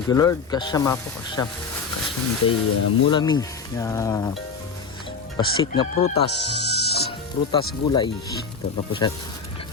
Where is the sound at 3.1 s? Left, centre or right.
Centre.